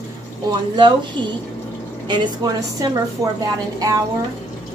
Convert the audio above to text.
On low heat, and it's going to simmer for about an hour.